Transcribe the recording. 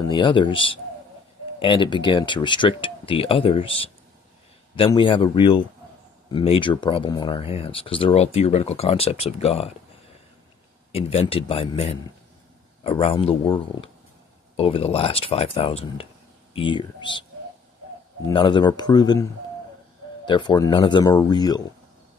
The others, and it began to restrict the others, then we have a real major problem on our hands, because they're all theoretical concepts of God invented by men around the world over the last 5,000 years. None of them are proven, therefore none of them are real.